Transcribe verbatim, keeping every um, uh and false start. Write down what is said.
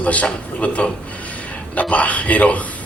ಸಂತೋಷ. ಇವತ್ತು ನಮ್ಮ ಹೀರೋ.